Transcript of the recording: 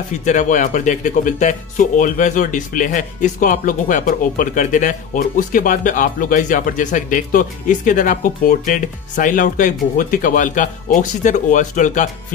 Feature है वो यहाँ पर देखने को मिलता है। So always on display है, इसको आप लोगों को यहाँ पर ओपन कर देना है। और उसके बाद में आप लोग गाइस यहाँ पर जैसा देखते हो इसके अंदर आपको portrait side out का एक बहुत ही कमाल का ऑक्सीजन OS 12 का।